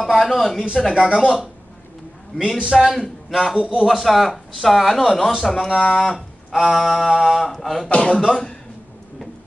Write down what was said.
Paano, minsan nagagamot. Minsan nakukuha sa ano, no, sa mga anong tawag doon?